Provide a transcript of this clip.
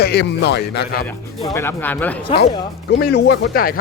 เอ็มหน่อยนะครับ คุณไปรับงานเมื่อไหร่ เอ้าก็ไม่รู้ว่าเขาจ่าย